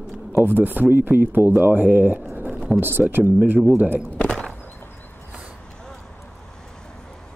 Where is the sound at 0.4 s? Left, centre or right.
Right.